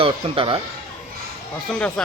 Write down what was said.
వస్తుంటారా? వస్తుంటారు సార్.